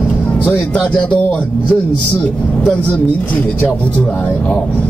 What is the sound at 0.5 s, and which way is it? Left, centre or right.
Speech, left.